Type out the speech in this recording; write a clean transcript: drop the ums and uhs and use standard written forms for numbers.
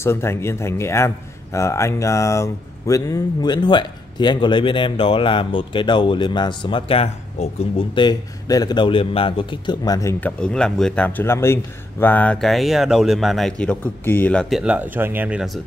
Sơn Thành, Yên Thành, Nghệ An, anh Nguyễn Nguyễn Huệ. Thì anh có lấy bên em đó là một cái đầu liền màn Smart K ổ cứng 4T. Đây là cái đầu liền màn có kích thước màn hình cảm ứng là 18.5 inch, và cái đầu liền màn này thì nó cực kỳ là tiện lợi cho anh em đi làm sự.